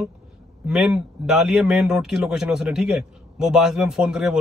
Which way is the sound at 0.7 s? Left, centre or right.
Centre.